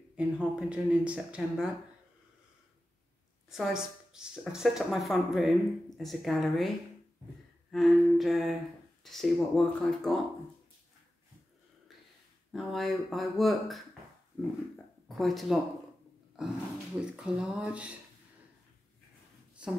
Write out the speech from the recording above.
in Harpenden in September. So I've set up my front room as a gallery and to see what work I've got. Now I work quite a lot with collage.